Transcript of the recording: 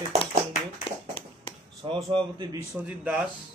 সহসভাপতি বিশ্বজিৎ দাস।